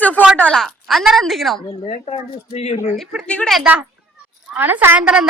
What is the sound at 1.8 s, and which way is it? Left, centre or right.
Speech, left.